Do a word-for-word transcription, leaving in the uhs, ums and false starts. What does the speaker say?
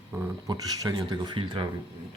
Po czyszczeniu tego filtra.